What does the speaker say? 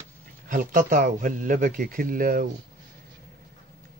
هالقطع وهاللبكة كلها.